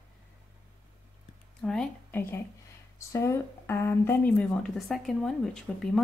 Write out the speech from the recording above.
All right, okay. So then we move on to the second one, which would be